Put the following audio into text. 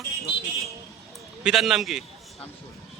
পিতার নাম কি?